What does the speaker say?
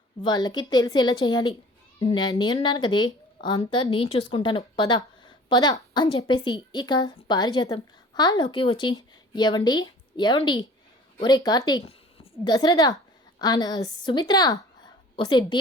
వాళ్ళకి తెలిసేలా చేయాలి. నేనున్నాను కదే, అంతా నేను చూసుకుంటాను, పద పద అని చెప్పేసి ఇక పారిజాతం హాల్లోకి వచ్చి, ఏవండి ఏవండి, ఒరే కార్తీక్, దశరథ, సుమిత్ర, ఒసే.